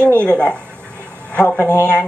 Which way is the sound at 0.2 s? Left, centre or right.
Centre.